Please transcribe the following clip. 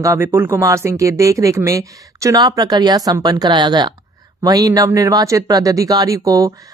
विपुल कुमार सिंह के देखरेख में चुनाव प्रक्रिया संपन्न कराया गया। वहीं नवनिर्वाचित पदाधिकारी को।